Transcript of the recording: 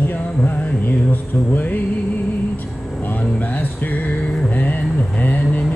Young, I used to wait on master and hand him.